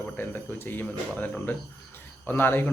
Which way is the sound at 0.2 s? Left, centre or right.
Left.